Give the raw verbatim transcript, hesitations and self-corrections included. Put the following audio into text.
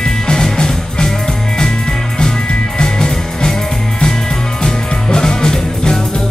Well, the man's got love.